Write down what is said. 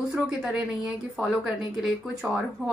दूसरों की तरह नहीं है कि फॉलो करने के लिए कुछ और हो।